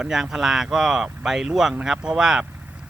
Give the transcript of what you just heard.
ยางพาราก็ใบร่วงนะครับ เพราะว่า